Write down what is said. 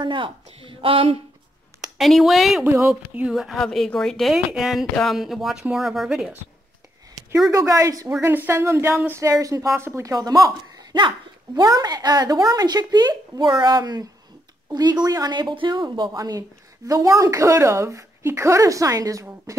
No. Anyway, we hope you have a great day and watch more of our videos. Here we go, guys. We're going to send them down the stairs and possibly kill them all. Now, the worm and Chickpea were legally unable to. Well, I mean, the worm could have. He could have signed his.